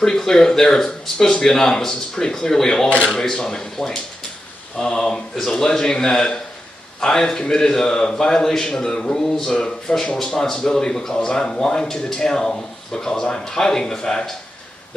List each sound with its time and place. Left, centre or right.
0.0 s speech: centre